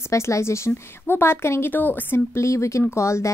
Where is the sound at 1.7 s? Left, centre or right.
Left.